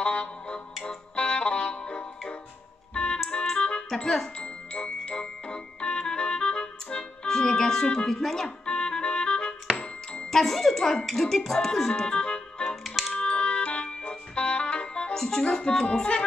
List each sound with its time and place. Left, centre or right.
0.0 s music: left
3.9 s speech: centre
4.4 s music: left
7.2 s speech: centre
7.8 s music: left
8.1 s speech: centre
8.6 s music: left
10.3 s speech: centre
11.9 s music: left
12.8 s music: centre
13.1 s music: left
15.1 s speech: centre
15.4 s music: centre